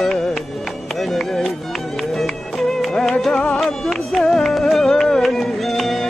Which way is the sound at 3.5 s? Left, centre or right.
Centre.